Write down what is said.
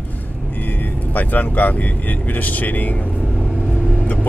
E pá, entrar no carro e vir este cheirinho. Depois.